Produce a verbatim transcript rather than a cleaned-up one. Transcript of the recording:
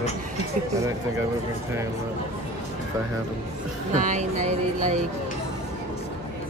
I don't think I would have been paying that if I hadn't. Nine ninety like.